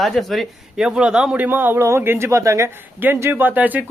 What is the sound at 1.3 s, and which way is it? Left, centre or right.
Speech, right.